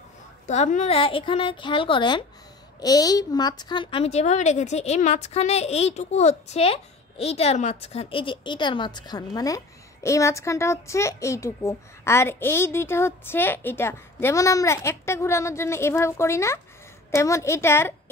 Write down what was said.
তো আপনারা এখানে খেয়াল করেন, এই মাঝখান আমি যেভাবে রেখেছি, এই মাঝখানে এইটুকু হচ্ছে এইটার মাঝখান, এই যে এইটার মাঝখান, মানে এই মাঝখানটা হচ্ছে এইটুকু, আর এই দুইটা হচ্ছে এটা। যেমন আমরা একটা ঘোরানোর জন্য এভাবে করি না, তেমন এটার।